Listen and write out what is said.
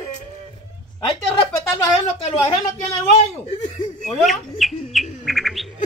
Hay que respetar lo ajeno, que lo ajeno tiene dueño. ¿Oyó?